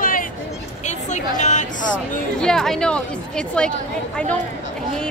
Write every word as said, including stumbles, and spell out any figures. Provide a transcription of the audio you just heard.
But it's like not smooth. Yeah, I know. It's, it's like, I, I don't hate.